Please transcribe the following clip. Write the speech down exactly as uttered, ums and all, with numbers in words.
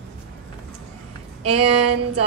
And. Uh,